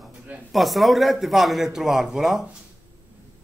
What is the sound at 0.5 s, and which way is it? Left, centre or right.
Speech, centre.